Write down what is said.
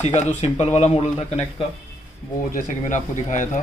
इसी का जो सिंपल वाला मॉडल था कनेक्ट का, वो जैसे कि मैंने आपको दिखाया था।